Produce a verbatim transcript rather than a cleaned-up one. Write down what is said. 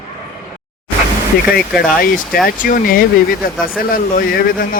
ఇక ఇక్కడ ఈ స్టాచ్యూని వివిధ దశలలో ఏ విధంగా.